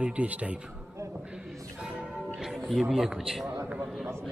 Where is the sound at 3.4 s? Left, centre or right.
Right.